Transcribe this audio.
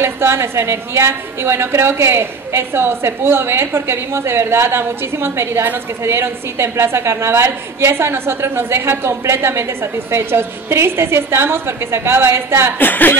Toda nuestra energía y bueno, creo que eso se pudo ver porque vimos de verdad a muchísimos meridanos que se dieron cita en Plaza Carnaval y eso a nosotros nos deja completamente satisfechos. Tristes sí estamos porque se acaba esta